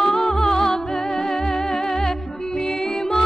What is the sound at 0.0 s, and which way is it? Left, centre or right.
Music, left.